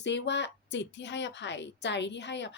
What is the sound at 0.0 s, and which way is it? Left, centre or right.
Speech, left.